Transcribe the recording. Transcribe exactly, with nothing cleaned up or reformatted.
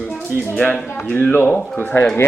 위한 일로 그 사역에.